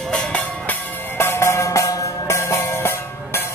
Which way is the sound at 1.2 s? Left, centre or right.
Left.